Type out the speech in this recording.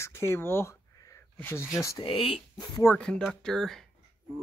Cable, which is just a 4-conductor.